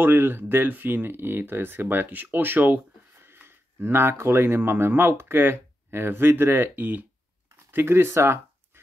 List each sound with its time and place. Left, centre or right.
0.0 s speech: right
7.5 s speech: right